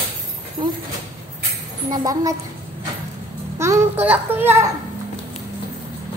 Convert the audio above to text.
Enak banget. Kula-kula.